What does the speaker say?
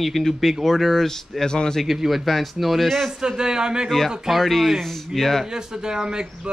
You can do big orders as long as they give you advance notice. Yesterday I make a lot of parties. Catering. Yeah. Yesterday I make